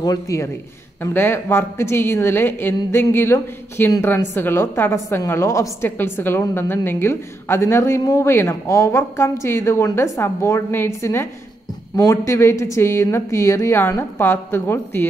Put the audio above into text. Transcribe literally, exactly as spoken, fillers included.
Goal theory. നമ്മുടെ work ചെയ്യുന്നതിൽ എന്തെങ്കിലും ഹിൻഡ്രൻസുകളോ തടസ്സങ്ങളോ ഒബ്സ്റ്റക്കിൾസുകളോ ഉണ്ടെന്നുണ്ടെങ്കിൽ അതിനെ റിമൂവ് ചെയ്യണം. ഓവർകം ചെയ്തുകൊണ്ട് സബോർഡിനേറ്റ്സിനെ മോട്ടിവേറ്റ് ചെയ്യുന്ന തിയറിയാണ് path goal theory.